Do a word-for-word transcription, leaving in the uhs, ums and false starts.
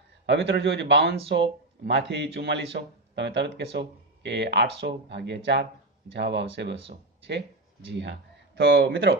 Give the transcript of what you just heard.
હવે મિત્રો જો બાવનસો માંથી ચુમ્માલીસો, તમે તરત કહેશો કે આઠસો ભાગ્યા ચાર, જવાબ આવશે બસો છે. જી હા, તો મિત્રો.